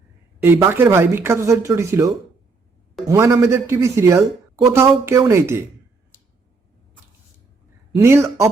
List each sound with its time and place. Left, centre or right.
0.4 s speech: centre
7.9 s speech: centre